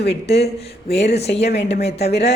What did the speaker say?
விட்டு வேறு செய்ய வேண்டுமே தவிர.